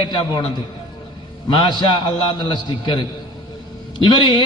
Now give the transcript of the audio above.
പോണത്, മാഷാ അള്ളാ എന്നുള്ള സ്റ്റിക്കർ. ഇവര്.